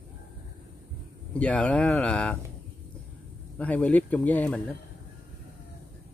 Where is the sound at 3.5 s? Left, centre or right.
Centre.